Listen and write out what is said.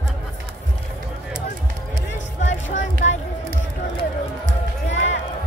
Und es war schon bald eine Stunde rum. Ja.